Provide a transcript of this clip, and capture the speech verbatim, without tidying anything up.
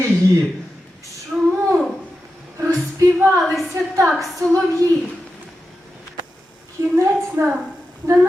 Її. Чому розспівалися так солов'ї? Кінець нам да.